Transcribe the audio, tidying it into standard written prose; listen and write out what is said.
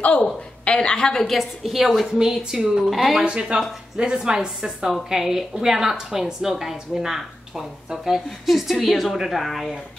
Oh, and I have a guest here with me to do my Shito. This is my sister, okay? We are not twins. No, guys, we're not twins, okay? She's 2 years older than I am.